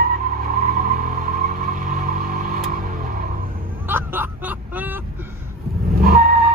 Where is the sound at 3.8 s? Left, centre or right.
Centre.